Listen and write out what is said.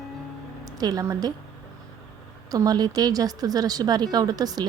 तेलामध्ये. तुम्हाला इथे जास्त जर अशी बारीक आवडत असेल.